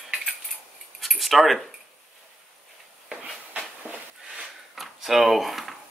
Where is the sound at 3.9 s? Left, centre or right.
Right.